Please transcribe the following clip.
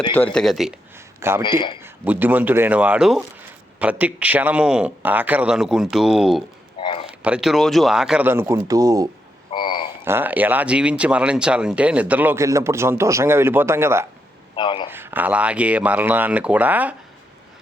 త్వరితగతి. కాబట్టి బుద్ధిమంతుడైన వాడు ప్రతి క్షణము ఆఖరిదనుకుంటూ, ప్రతిరోజు ఆఖరిదనుకుంటూ ఎలా జీవించి మరణించాలంటే నిద్రలోకి వెళ్ళినప్పుడు సంతోషంగా వెళ్ళిపోతాం కదా, అలాగే మరణాన్ని కూడా.